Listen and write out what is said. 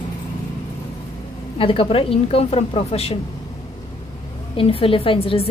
அதுக்கப்புறம் income from profession in Philippines.